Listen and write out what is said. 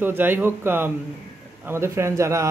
তো যাই হোক, আমাদের ফ্রেন্ড যারা